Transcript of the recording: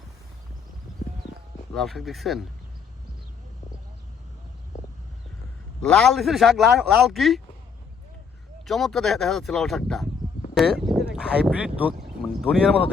লাল শাক দেখছেন? লাল দিচ্ছেন শাক, লাল লাল কি চমৎকার দেখা যাচ্ছে লাল শাকটা। হাইব্রিড ধনিয়ার মতো।